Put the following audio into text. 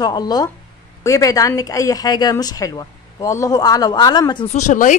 شاء الله، ويبعد عنك اي حاجة مش حلوة. والله أعلى واعلم. ما تنسوش ال like.